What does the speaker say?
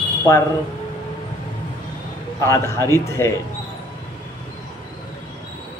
पर आधारित है।